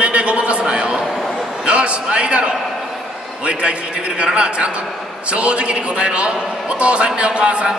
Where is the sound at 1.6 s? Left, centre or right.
Right.